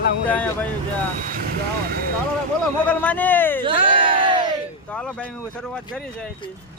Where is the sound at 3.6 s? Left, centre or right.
Right.